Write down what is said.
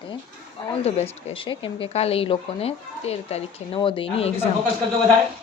All the best કહેશે, કેમ કે કાલે એ લોકોને 13 તારીખે નવોદયની એક્ઝામ. ફોકસ કરજો વધારે.